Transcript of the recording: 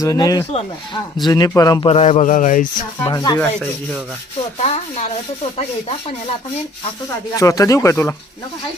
जुनी सोनं हा. जुनी परंपरा आहे बघा गाईज, भांडी घासायची हे बघा. स्वतः नारळाचा स्वतः घ्यायचा, पण ह्याला आता मी असंच आधी स्वतः देऊ काय तुला? नको, हाय.